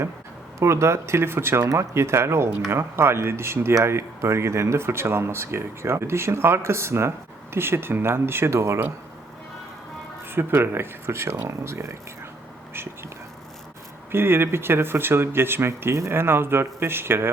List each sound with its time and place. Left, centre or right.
0.6 s speech: right
10.2 s speech: right
14.1 s speech: right